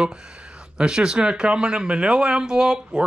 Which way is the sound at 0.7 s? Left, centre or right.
Centre.